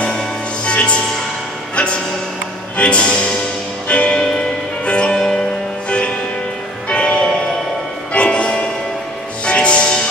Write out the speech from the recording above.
7、8、1、2、3、4、5、6、7。